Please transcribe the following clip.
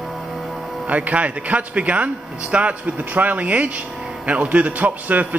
Okay, the cut's begun. It starts with the trailing edge and it'll do the top surface.